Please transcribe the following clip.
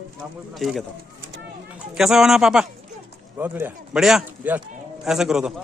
ठीक है। तो कैसा होना पापा? बहुत बढ़िया। बढ़िया, ऐसा करो तो।